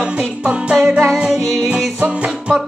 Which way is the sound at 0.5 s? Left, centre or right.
Right.